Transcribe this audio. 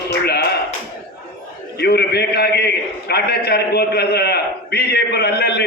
ಸುಳ್ಳ? ಇವರು ಬೇಕಾಗಿ ಕಾಟಾಚಾರಕ್ಕೋಸ್ಕರ ಬಿಜೆಪಿ ಅಲ್ಲಲ್ಲಿ.